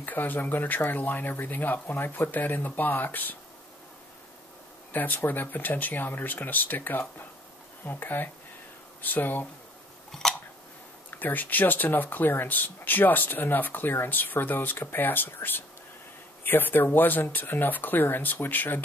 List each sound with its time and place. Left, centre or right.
0.0 s speech: left
4.9 s speech: left
10.1 s scissors: centre
11.1 s speech: left